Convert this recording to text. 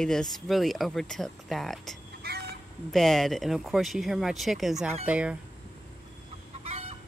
This really overtook that bed. And of course you hear my chickens out there.